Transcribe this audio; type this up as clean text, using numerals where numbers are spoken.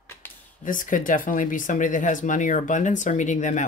This could definitely be somebody that has money or abundance, or meeting them at